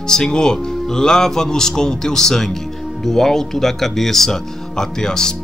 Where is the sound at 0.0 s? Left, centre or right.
Centre.